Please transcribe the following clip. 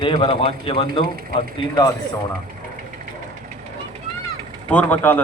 ದೇವರ ವಾಕ್ಯವನ್ನು ಭಕ್ತಿಯಿಂದ ಆಲಿಸೋಣ. ಪೂರ್ವಕಾಲ.